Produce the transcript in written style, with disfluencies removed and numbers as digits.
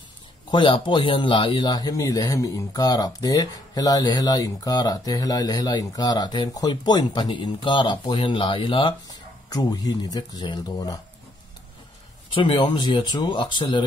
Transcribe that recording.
Khawiah pawh hian la ila, hemi leh hemi inkarah te, helai leh helai inkarah te, helai leh helai inkarah te hian khawi point pahnih inkarah pawh hian la ila, true hi ni vek zel dawn a. Chumi awmzia chu accelerate.